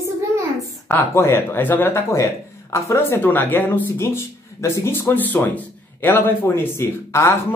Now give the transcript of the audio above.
Suprimentos. Ah, correto. A Isabela está correta. A França entrou na guerra nas seguintes condições. Ela vai fornecer armas.